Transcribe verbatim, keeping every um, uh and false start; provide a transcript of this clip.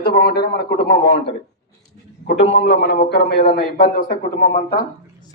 బాగుంటేనే మన కుటుంబం బాగుంటుంది. కుటుంబంలో మనం ఒక్కరం ఏదైనా ఇబ్బంది వస్తే కుటుంబం అంతా.